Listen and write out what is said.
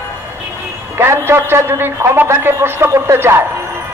জ্ঞান চর্চা যদি ক্ষমতাকে প্রশ্ন করতে চায়,